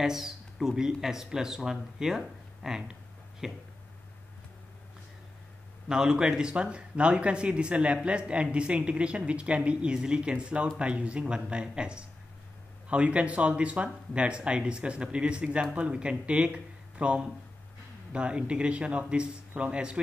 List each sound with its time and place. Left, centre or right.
0.0 s speech: centre
5.9 s speech: centre